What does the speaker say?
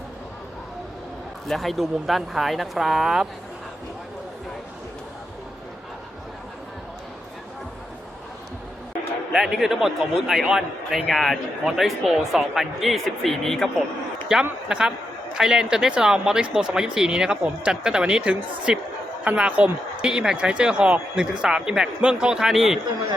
และให้ดูมุมด้านท้ายนะครับ และนี่คือทั้งหมดของบูธไอออนในงาน Motor Expo 2024 นี้ครับผม ย้ำนะครับ Thailand International Motor Expo 2024 นี้นะครับผม จัดตั้งแต่วันนี้ถึง 10 ธันวาคม ที่ Impact Challenger Hall 1-3 Impact เมืองทองธานี